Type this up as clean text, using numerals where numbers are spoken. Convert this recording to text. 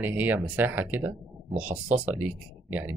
هي مساحة كده مخصصة ليك، يعني.